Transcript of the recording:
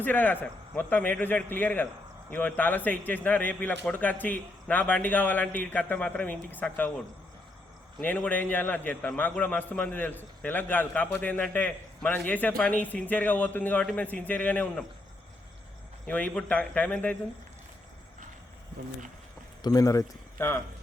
చూసిరా కదా సార్, మొత్తం A to Z clear కదా. ఇగో తాళసే ఇచ్చేసిన. రేపు ఇలా కొడుకు వచ్చి నా బండి కావాలంటే ఈ కత్త మాత్రం ఇంటికి చక్కగా పోడు. నేను కూడా ఏం చేయాలో అది చేస్తాను. మాకు కూడా మస్తు మంది తెలుసు, తెలియక కాదు. కాకపోతే ఏంటంటే మనం చేసే పని సిన్సియర్గా పోతుంది కాబట్టి మేము సిన్సియర్గానే ఉన్నాం. ఇగో ఇప్పుడు టైం ఎంత అవుతుంది? 9:30 అవుతుంది.